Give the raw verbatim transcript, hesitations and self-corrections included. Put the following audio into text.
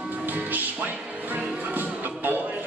Swank River, the boys.